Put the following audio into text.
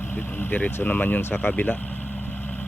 Diretso naman yun sa kabila.